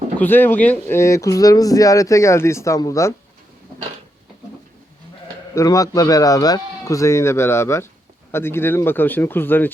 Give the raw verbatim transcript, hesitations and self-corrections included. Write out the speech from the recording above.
Kuzey bugün e, kuzularımızı ziyarete geldi İstanbul'dan. Irmak'la beraber, Kuzey'inle beraber. Hadi girelim bakalım şimdi kuzuların.